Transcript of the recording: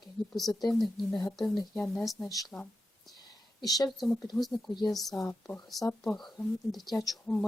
Ні позитивних, ні негативних я не знайшла. І ще в цьому підгузнику є запах дитячого.